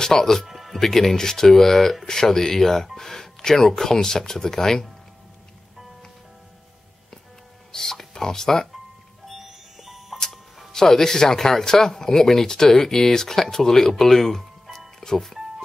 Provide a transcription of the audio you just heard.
Start at the beginning just to show the general concept of the game. Skip past that. So this is our character, and what we need to do is collect all the little blue sort of